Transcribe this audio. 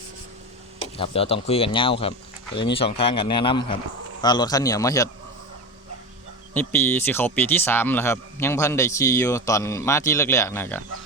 ครับเดี๋ยวต้องคุยกันยาวครับก็เลยมีช่องทางกันแนะนำครับพารถคันเหนียวมาเฮ็ด นี่ปีสิเข้าปีที่3แล้วครับ ยังบ่ทันได้ขี่อยู่ตอนมาที่แรกๆนะก็